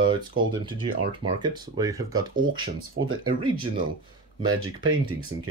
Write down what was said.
It's called MTG Art Market, where you have got auctions for the original Magic paintings, in